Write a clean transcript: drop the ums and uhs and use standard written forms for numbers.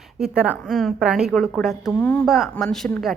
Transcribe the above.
ಈ ಥರ ಪ್ರಾಣಿಗಳು ಕೂಡ ತುಂಬ ಮನುಷ್ಯನಿಗೆ.